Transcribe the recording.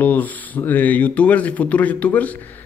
Los youtubers y futuros youtubers.